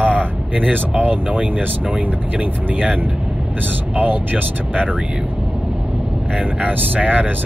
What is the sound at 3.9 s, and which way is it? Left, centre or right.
Speech, right.